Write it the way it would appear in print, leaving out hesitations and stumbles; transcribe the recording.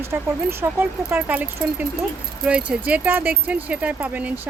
চেষ্টা করবেন। সকল প্রকার কালেকশন কিন্তু রয়েছে, যেটা দেখছেন সেটাই পাবেন।